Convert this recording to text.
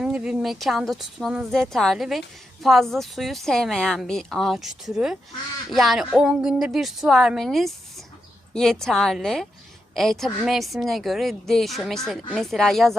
Bir mekanda tutmanız yeterli ve fazla suyu sevmeyen bir ağaç türü. Yani 10 günde bir su vermeniz yeterli. Tabii mevsimine göre değişiyor. Mesela yaz